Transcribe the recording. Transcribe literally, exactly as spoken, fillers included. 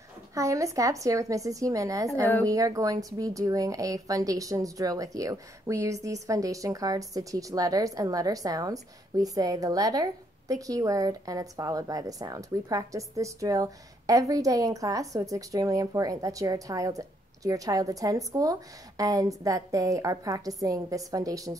Hi, I'm Miss Capps here with Missus Jimenez, Hello. And we are going to be doing a Fundations drill with you. We use these foundation cards to teach letters and letter sounds. We say the letter, the keyword, and it's followed by the sound. We practice this drill every day in class, so it's extremely important that your child, your child attends school and that they are practicing this foundations.